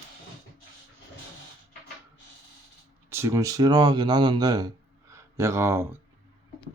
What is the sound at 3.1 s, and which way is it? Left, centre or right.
Speech, centre.